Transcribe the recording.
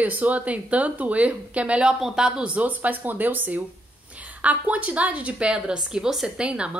Pessoa tem tanto erro que é melhor apontar dos outros para esconder o seu. A quantidade de pedras que você tem na mão.